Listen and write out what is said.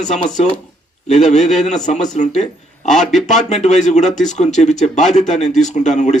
సమస్య లేదా వేరేదైనా సమస్యలు ఉంటే ఆ డిపార్ట్మెంట్ వైజ్ కూడా తీసుకొని చేపించే బాధ్యత నేను తీసుకుంటాను కూడా.